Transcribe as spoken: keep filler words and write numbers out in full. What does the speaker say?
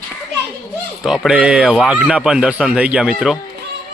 તો આપણે વાઘના પણ દર્શન થઈ ગયા મિત્રો.